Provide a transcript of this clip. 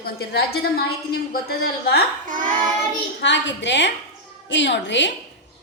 ತಿಳ್ಕೊಂತೀರಿ. ರಾಜ್ಯದ ಮಾಹಿತಿ ನಿಮ್ಗೆ ಗೊತ್ತದಲ್ವಾ? ಹಾಗಿದ್ರೆ ಇಲ್ಲಿ ನೋಡ್ರಿ.